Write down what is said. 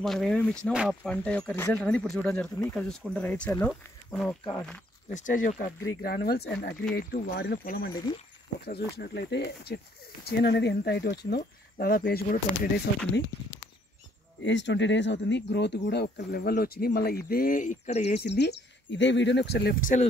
మనం ఏమేమి ఇచ్చినా ఆ పంట యొక్క రిజల్ట్ అనేది ఇప్పుడు చూడడం జరుగుతుంది. ఇక్కడ చూసుకుంటే రైట్ సైడ్లో మనం ఒక వెస్టేజ్ యొక్క agri granules and agri 82 వాడిన పొలం అండి ఇది. ఒకసారి చూసినట్లయితే చేను అనేది ఎంత హైట్ వచ్చిందో, దాదాపు ఏజ్ కూడా 20 డేస్ అవుతుంది. ఏజ్ 20 డేస్ అవుతుంది. గ్రోత్ కూడా ఒక లెవెల్లో వచ్చింది. మళ్ళీ ఇదే ఇక్కడ వేసింది. ఇదే వీడియోని ఒకసారి లెఫ్ట్ సైడ్.